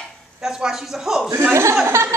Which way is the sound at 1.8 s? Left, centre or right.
Right.